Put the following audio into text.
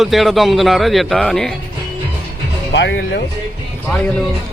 తేడాతో అమ్ముతున్నారు అది ఎట్టా అని? బాడిగలు లేవు. బాడిగలు.